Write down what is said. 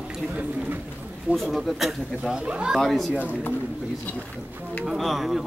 ठीक है, उस वक्त का ठेकेदार इसी कहीं से गिफ्ट कर।